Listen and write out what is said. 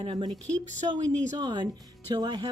And I'm going to keep sewing these on till I have